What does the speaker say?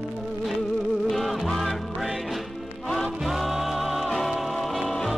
The heartbreak of love.